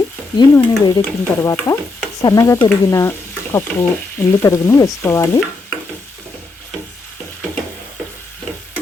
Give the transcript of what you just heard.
ఈ నూనె వేడెక్కిన తర్వాత సన్నగా తరిగిన కప్పు ఉల్లి తరుగును వేసుకోవాలి.